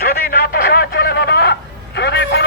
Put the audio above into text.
যদি না পোষায় চলে বাবা, যদি কোনো।